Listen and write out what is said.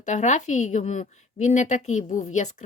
Фотографії йому він не такий був яскравий.